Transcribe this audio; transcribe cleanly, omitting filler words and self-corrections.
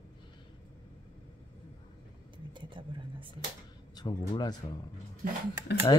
대답을 안 하세요. 저 몰라서.